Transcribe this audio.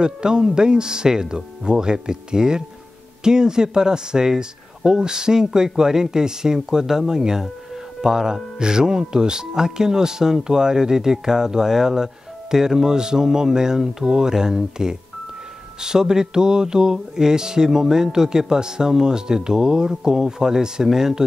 Tão bem cedo, vou repetir, 15 para 6 ou 5:45 da manhã, para juntos, aqui no santuário dedicado a ela, termos um momento orante. Sobretudo, esse momento que passamos de dor com o falecimento.